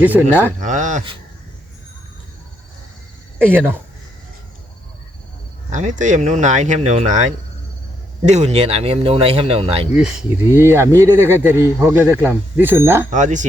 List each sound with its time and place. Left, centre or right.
0.0 s speech: centre
0.6 s speech: right
3.4 s speech: centre
5.7 s speech: right
9.9 s speech: centre
13.1 s speech: right